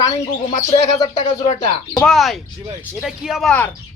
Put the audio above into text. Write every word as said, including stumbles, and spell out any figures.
Running গুগু মাত্র এক হাজার টাকা জোড়াটা। ভাই, এটা কি আবার?